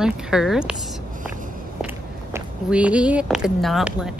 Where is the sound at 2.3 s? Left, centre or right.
Centre.